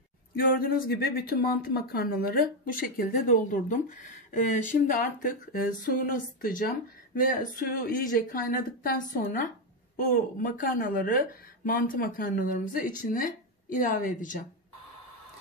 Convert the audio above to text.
Gördüğünüz gibi bütün mantı makarnaları bu şekilde doldurdum. Şimdi artık suyunu ısıtacağım ve suyu iyice kaynadıktan sonra bu makarnaları, mantı makarnalarımızı içine ilave edeceğim.